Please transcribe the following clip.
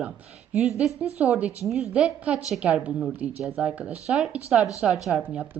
Yüzdesini sorduğu için yüzde kaç şeker bulunur diyeceğiz arkadaşlar. İçler dışlar çarpımı yaptım.